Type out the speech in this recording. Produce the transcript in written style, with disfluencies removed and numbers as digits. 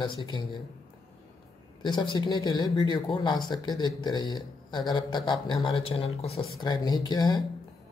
सीखेंगे। तो ये सब सीखने के लिए वीडियो को लास्ट तक के देखते रहिए। अगर अब तक आपने हमारे चैनल को सब्सक्राइब नहीं किया है।